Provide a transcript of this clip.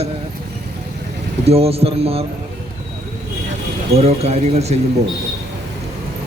ഉദ്യോഗസ്ഥന്മാർ ഓരോ കാര്യങ്ങൾ ചെയ്യുമ്പോൾ.